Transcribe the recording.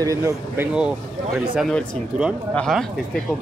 Vengo revisando el cinturón. Ajá. Que esté.